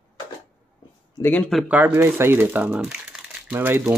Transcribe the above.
लेकिन फ्लिपकार्ट भी भाई सही देता है मैम। मैं भाई 2